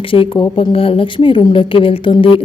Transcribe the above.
కోపంగా లక్ష్మి రూమ్లోకి వెళ్తుంది.